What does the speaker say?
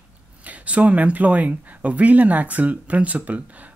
So I'm employing a wheel and axle principle.